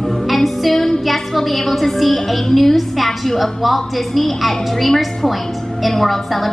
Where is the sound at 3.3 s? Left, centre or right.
Centre.